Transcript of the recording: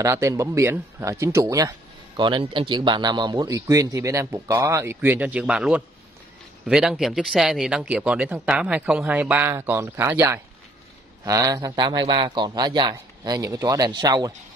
Ra tên bấm biển chính chủ nha. Còn anh chị các bạn nào mà muốn ủy quyền thì bên em cũng có ủy quyền cho anh chị các bạn luôn. Về đăng kiểm chiếc xe thì đăng kiểm còn đến tháng 8 2023, còn khá dài. Tháng 8 23 còn khá dài. Những cái chóa đèn sau này.